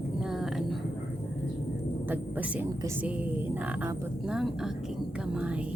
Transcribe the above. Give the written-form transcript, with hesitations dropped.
Na ano, tagpasin kasi naaabot ng aking kamay.